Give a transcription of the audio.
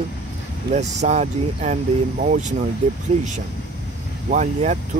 lethargy and emotional depletion. While yet to